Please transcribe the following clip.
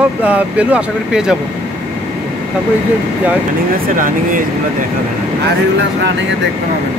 Value আশা করি পেয়ে যাব। তারপর এই যে রানিং আছে, রানিং এ এগুলো দেখাবে না, আর এগুলো রানিং এ দেখতে পাবেন।